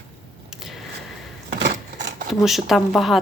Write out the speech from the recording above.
Тому що там багато.